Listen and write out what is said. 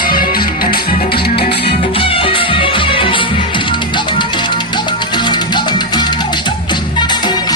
(no speech)